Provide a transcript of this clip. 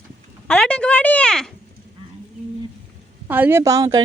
அலாட்டுங்க வாடியே. அதுவே பாவம்.